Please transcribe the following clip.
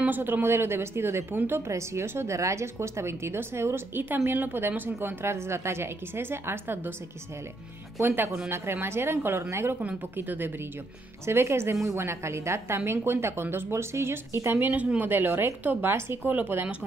Tenemos otro modelo de vestido de punto precioso de rayas, cuesta 22 euros y también lo podemos encontrar desde la talla XS hasta 2XL. Cuenta con una cremallera en color negro con un poquito de brillo. Se ve que es de muy buena calidad, también cuenta con dos bolsillos y también es un modelo recto, básico, lo podemos